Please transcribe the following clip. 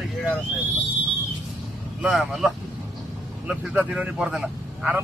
1100 ल आमा, ल ल, फिर्ता दिनु नि पर्दैन। आराम।